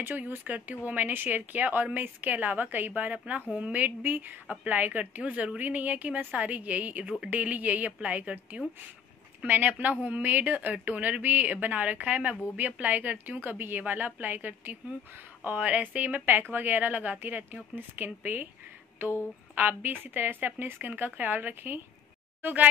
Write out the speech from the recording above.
जो यूज़ करती हूँ वो मैंने शेयर किया, और मैं इसके अलावा कई बार अपना होममेड भी अप्लाई करती हूँ। ज़रूरी नहीं है कि मैं सारी यही डेली यही अप्लाई करती हूँ। मैंने अपना होममेड टोनर भी बना रखा है, मैं वो भी अप्लाई करती हूँ, कभी ये वाला अप्लाई करती हूँ, और ऐसे ही मैं पैक वगैरह लगाती रहती हूँ अपनी स्किन पे। तो आप भी इसी तरह से अपनी स्किन का ख्याल रखें। तो।